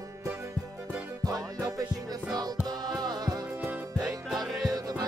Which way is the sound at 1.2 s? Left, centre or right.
Right.